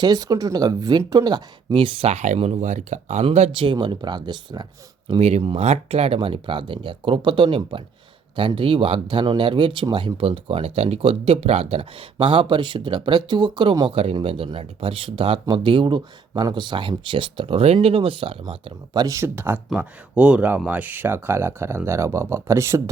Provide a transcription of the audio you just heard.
చేసుకుంటుండగా వింటుండగా మీ సహాయమును వారికి అందజేయమని ప్రార్థిస్తున్నాను. మీరు మాట్లాడమని ప్రార్థన చేయాలి. కృపతో నింపండి తండ్రి. వాగ్దానం నెరవేర్చి మహిమ పొందుకోండి తండ్రి. కొద్ది ప్రార్థన. మహాపరిశుద్ధుడ, ప్రతి ఒక్కరూ మోకరిని మీద ఉండండి. పరిశుద్ధాత్మ దేవుడు మనకు సహాయం చేస్తాడు. 2 నిమిషాలు మాత్రమే. పరిశుద్ధాత్మ ఓ రామ శాఖాల కరందర బాబా పరిశుద్ధ.